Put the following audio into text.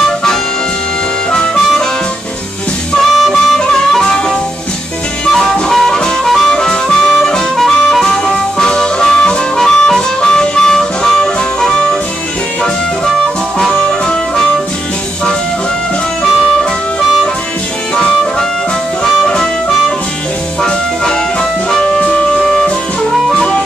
(no speech)